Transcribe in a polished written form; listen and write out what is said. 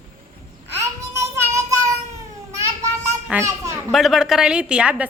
आणि बडबड करायला येते अभ्यास.